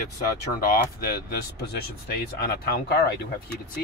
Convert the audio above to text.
It's turned off. This position stays on a Towncar. I do have heated seats.